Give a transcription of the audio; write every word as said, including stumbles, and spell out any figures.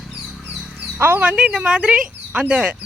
அவன் வந்து இந்த மாதிரி அந்த.